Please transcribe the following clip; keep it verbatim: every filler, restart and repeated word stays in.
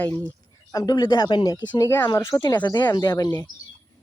আমি ডুবলি দেখা পাই না কিছু নিগে, আমার সতীন আছে দেহে আমি দেখা পাই না।